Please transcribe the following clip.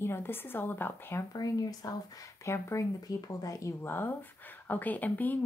This is all about pampering yourself, pampering the people that you love, okay, and being